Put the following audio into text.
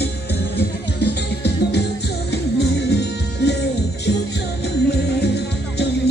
เลิกคิ้วทำมือจง